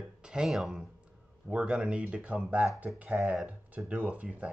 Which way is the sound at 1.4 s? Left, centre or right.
Centre.